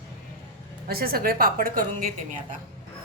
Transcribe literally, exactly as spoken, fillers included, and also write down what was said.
असे सगळे पापड करून घेते मी आता.